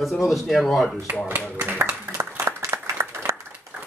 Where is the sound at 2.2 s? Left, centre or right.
Right.